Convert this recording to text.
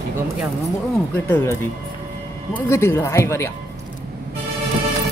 Chỉ có mỗi em nó mỗi một cái từ là gì? Mỗi cái từ là hay và đẹp.